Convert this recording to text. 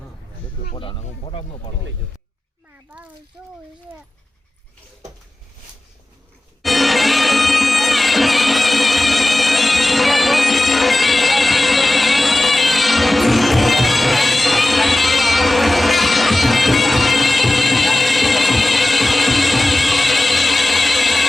એટલે ફોટા હું ફોટા ન પાડો.